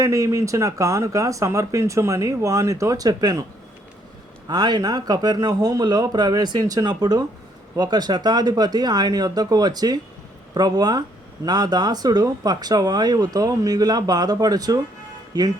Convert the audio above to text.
నియమించిన కానుక సమర్పించుమని వానితో చెప్పెను. ఆయన కపెర్నహూములో ప్రవేశించినప్పుడు ఒక శతాధిపతి ఆయన యొద్దకు వచ్చి, ప్రభువా, నా దాసుడు పక్షవాయువుతో మిగుల బాధపడుచు ఇంటి